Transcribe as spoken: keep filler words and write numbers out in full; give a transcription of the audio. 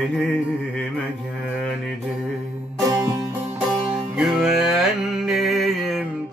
Elime geldi. Güvendiğim.